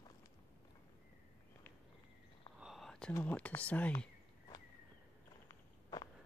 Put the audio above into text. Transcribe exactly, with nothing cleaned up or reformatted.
Oh, I don't know what to say.